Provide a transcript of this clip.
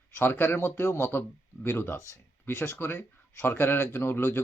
সরকারের মধ্যেও মতবিরোধ আছে। বিশেষ করে সরকারের একজন উল্লেখযোগ্য।